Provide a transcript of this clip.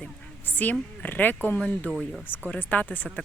Всім рекомендую скористатися.